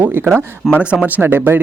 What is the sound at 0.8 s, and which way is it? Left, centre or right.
Speech, centre.